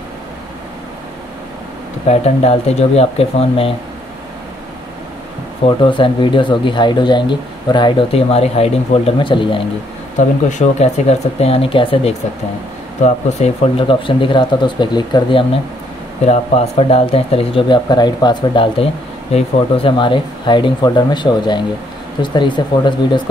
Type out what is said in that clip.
तो पैटर्न डालते जो भी आपके फ़ोन में photos and videos होगी हाइड हो जाएंगी और हाइड होते ही हमारे हाइडिंग फोल्डर में चली जाएंगी। तो अब इनको शो कैसे कर सकते हैं, यानी कैसे देख सकते हैं, तो आपको सेव फोल्डर का ऑप्शन दिख रहा था तो उस पर क्लिक कर दिया हमने। फिर आप पासवर्ड डालते हैं इस तरह से, जो भी आपका राइट पासवर्ड डालते हैं यही फ़ोटोज़ हमारे हाइडिंग फोल्डर में शो हो जाएंगे। तो इस तरीके से फ़ोटोज़ वीडियोज़ को।